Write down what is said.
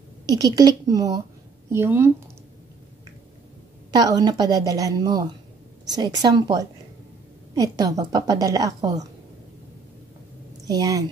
I-click mo yung tao na padadalhan mo. So, example, ito, magpapadala ako. Ayan.